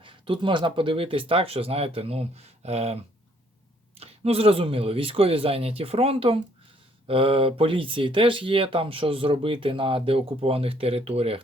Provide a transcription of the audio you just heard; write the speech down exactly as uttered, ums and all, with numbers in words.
Тут можна подивитись так, що, знаєте, ну, е, ну зрозуміло, військові зайняті фронтом, е, поліції теж є там що зробити на деокупованих територіях.